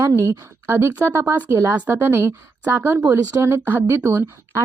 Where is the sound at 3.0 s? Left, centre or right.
Right.